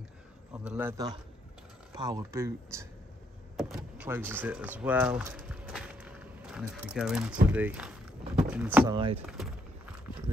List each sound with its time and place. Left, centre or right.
0.7 s speech: centre
3.5 s vehicle: centre
7.4 s speech: centre
8.9 s speech: centre